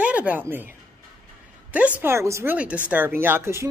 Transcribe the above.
That about me. This part was really disturbing, y'all, because you